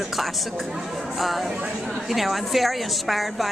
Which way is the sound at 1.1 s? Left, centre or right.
Centre.